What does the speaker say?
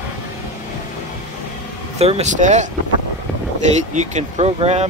Thermostat that you can program.